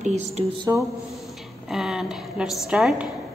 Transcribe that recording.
Please do so. And let's start.